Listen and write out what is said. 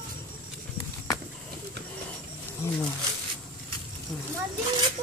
Ayan o.